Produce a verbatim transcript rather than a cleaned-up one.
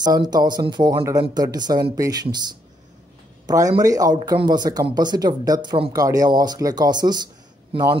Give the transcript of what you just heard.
seven thousand four hundred thirty-seven patients. Primary outcome was a composite of death from cardiovascular causes, non